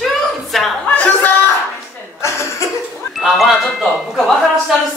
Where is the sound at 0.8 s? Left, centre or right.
Left.